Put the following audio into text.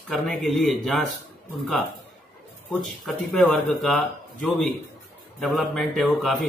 करने के लिए जहां उनका कुछ कतिपय वर्ग का जो भी डेवलपमेंट है वो काफ़ी।